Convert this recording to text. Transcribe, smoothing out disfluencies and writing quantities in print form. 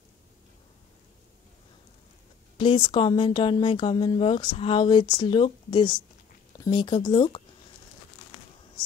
Please comment on my comment box how it's look, this makeup look.